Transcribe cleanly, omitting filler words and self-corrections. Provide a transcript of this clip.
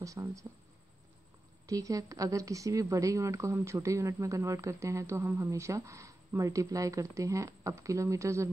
पास answer. ठीक है, अगर किसी भी बड़े यूनिट को हम छोटे यूनिट में कन्वर्ट करते हैं तो हम हमेशा मल्टीप्लाई करते हैं। अब किलोमीटर्स और